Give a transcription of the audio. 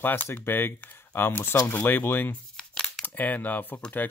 plastic bag with some of the labeling and foot protection.